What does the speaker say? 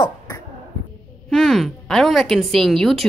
I don't reckon seeing you two.